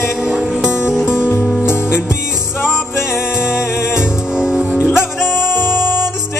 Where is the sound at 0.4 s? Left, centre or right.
Centre.